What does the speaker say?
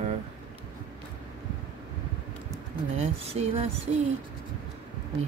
Let's see, let's see. We